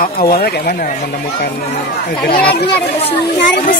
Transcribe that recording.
Awalnya kayak mana menemukan Kami lagi nyari besi. Nyari besi.